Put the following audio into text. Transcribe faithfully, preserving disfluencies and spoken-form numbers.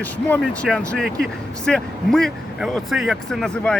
Шмомічі, Анджеяки, все ми, е, оце як це називається.